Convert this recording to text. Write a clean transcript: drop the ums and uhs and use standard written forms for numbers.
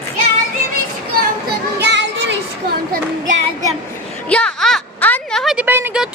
Geldim iş komutanım, geldim iş komutanım, geldim. Ya anne hadi beni götür.